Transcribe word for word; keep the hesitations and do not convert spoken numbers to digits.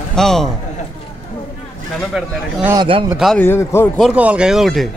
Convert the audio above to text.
ఆ. దాన్ని కాదు, ఏదో కోరుకోవాలి ఏదో ఒకటి.